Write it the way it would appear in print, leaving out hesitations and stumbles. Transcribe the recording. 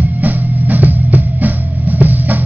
(no speech)